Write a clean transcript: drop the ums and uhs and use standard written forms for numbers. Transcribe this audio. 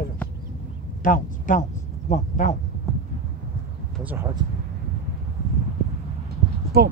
Bounce, bounce. Come on, bounce. Those are hard. Boom.